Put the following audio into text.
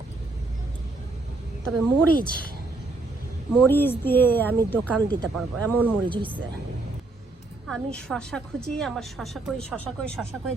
তবে মরিচ মরিচ দিয়ে আমি দোকান দিতে পারবো, এমন মরিচ হয়েছে। আমি শশা খুঁজি, আমার শশা কই, শশা কই, শশা কই।